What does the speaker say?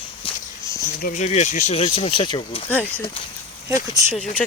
No dobrze wiesz, jeszcze zaliczymy trzecią górkę. Tak. Jako trzecią?